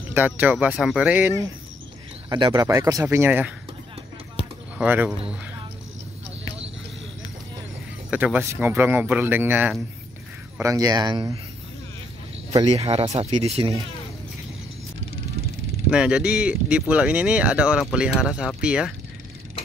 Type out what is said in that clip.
Kita coba samperin ada berapa ekor sapinya ya. Waduh. Kita coba ngobrol-ngobrol dengan orang yang pelihara sapi di sini. Nah, jadi di pulau ini nih ada orang pelihara sapi ya.